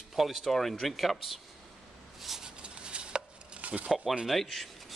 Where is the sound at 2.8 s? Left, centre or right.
Right.